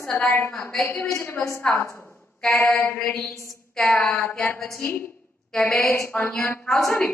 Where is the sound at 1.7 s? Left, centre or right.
Left.